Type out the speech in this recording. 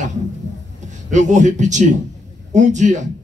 Eu vou repetir. Um dia.